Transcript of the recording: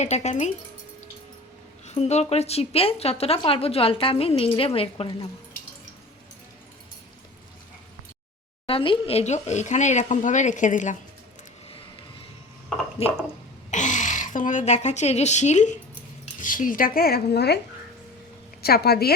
এটাকে আমি সুন্দর করে চিপে যতটা পারবো জলটা আমি নিংড়ে বের করে নেব। আমি এই যে এইখানে এরকমভাবে রেখে দিলাম। তোমাদের দেখাচ্ছি, এই যে শিলটাকে এরকমভাবে চাপা দিয়ে।